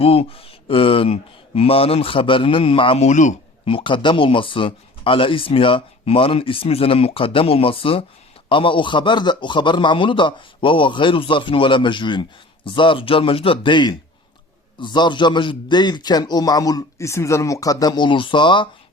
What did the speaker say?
Bu ma'nın haberinin ma'mulu mukaddem olması ala ismiha, ma'nın ismi üzerine mukaddem olması ama o haber de, o haberin ma'mulu da ve huve gayru zarfin ve la mecrurin. Zar, car, mecrur da değil. Zar, car, mecrur değilken o ma'mul isim üzerine mukaddem olursa.